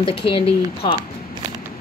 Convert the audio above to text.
The candy pop.